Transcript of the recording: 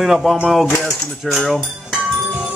Clean up all my old gasket material.